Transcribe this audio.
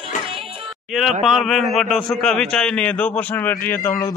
ये रहा power bank, but उसका भी चार्ज नहीं है, 2% बैटरी है। तो हम लोग।